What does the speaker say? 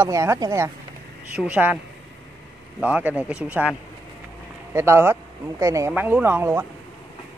Ngàn hết nha cả nhà. Susan. Đó, cây này cây Susan. Cây tơ hết. Cây này em bán lúa non luôn á.